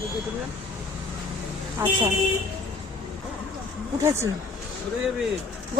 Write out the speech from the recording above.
আচ্ছা, উঠেছি।